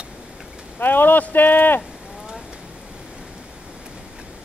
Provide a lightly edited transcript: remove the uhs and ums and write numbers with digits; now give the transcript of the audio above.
はい、下ろして。